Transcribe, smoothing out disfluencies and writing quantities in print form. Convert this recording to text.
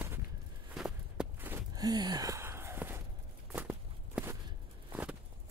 Yeah.